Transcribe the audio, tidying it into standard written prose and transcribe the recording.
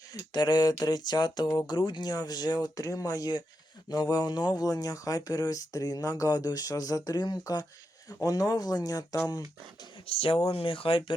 30 грудня вже отримає нове оновлення HyperOS 3. Нагадую, що затримка оновлення там Xiaomi Hyper.